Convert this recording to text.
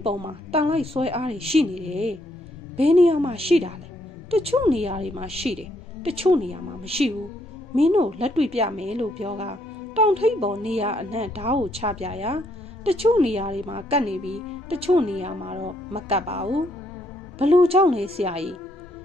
ပေါ်မှာတန်လိုက်ဆွဲအားတွေရှိနေတယ်။ဘယ်နေရာမှာရှိတာလဲ။တချို့နေရာတွေမှာရှိတယ်။တချို့နေရာမှာမရှိဘူး။မင်းတို့လက်တွေ့ပြမယ်လို့ပြောကတောင်ထိပ်ပေါ်နေရာအနှံ့ဓားကိုချပြရာတချို့နေရာတွေမှာကတ်နေပြီးတချို့နေရာမှာတော့မကတ်ပါဘူး။ဘလို့ကြောင့်လဲဆရာကြီး။